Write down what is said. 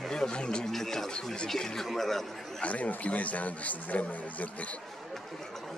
Arem ki vezi, anda s-drem dzãrdesh.